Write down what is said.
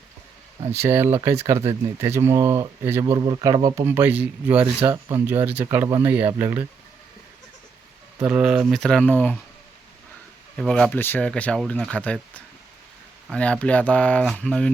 आणि शेळ्याला काहीच करता येत नाही. त्याच्यामुळं याच्याबरोबर कडबा पण पाहिजे ज्वारीचा, पण ज्वारीचा कडबा नाही आहे आपल्याकडे. तर मित्रांनो, हे बघा आपल्या शेळ्या कशा आवडीनं खात आहेत. आणि आपले आता नवीन.